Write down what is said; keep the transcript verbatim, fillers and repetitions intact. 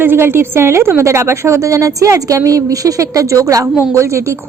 Astrological tips চ্যানেলে তোমাদের আবার স্বাগত জানাচ্ছি। আজকে আমি বিশেষ একটা যোগ রাহু মঙ্গল, যেটি।